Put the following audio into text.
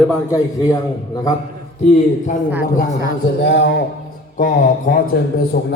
บ้านใกล้เคียงนะครับ ที่ท่านรับประทานอาหารเสร็จแล้ว ก็ขอเชิญไปส่ง